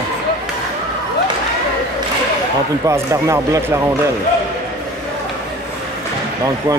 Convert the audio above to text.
Tente une passe, Bernard bloque la rondelle. Dans le coin,